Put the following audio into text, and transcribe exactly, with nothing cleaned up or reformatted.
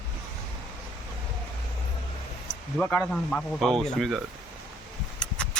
दिवा काढा सांग. हो, स्मिता.